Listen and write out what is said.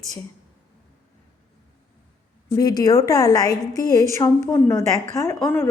ভিডিওটা লাইক দিয়ে সম্পূর্ণ দেখার অনুরোধ।